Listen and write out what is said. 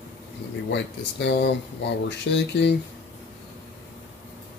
Let me wipe this down while we're shaking.